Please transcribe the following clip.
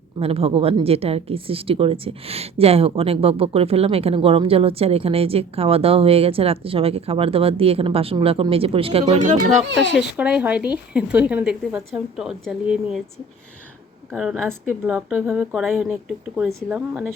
মানে ভগবান যেটা আর কি সৃষ্টি করেছে। যাই হোক, অনেক বকবক করে ফেললাম। এখানে গরম জল হচ্ছে, আর এখানে যে খাওয়া দাওয়া হয়ে গেছে, রাত্রে সবাইকে খাবার দাবার দিয়ে এখানে বাসনগুলো এখন মেজে পরিষ্কার করে নেব। ব্লগটা শেষ করাই হয়নি, তো এখানে দেখতে পাচ্ছি আমি টর্চ জ্বালিয়ে নিয়েছি, কারণ আজকে ব্লগটা ওইভাবে করাই হয়নি, একটু একটু করেছিলাম মানে।